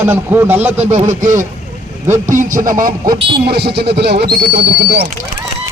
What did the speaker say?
அண்ணன் கு நல்லதம்பி அவர்களுக்கு வெற்றியின் சின்னமாம் கொட்டு முரசு சின்னத்தில் ஓட்டு கேட்டு வந்திருக்கின்றோம்.